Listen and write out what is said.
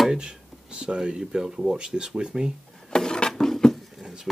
Page, so you'll be able to watch this with me as we